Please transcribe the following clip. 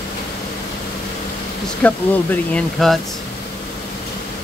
Just a couple little bitty end cuts.